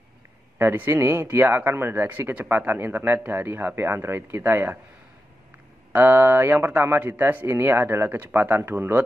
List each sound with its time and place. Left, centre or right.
0.6 s speech: right
5.9 s speech: right